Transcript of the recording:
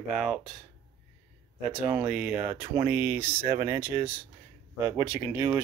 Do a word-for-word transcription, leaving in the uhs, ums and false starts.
About, that's only uh, twenty-seven inches, but what you can do is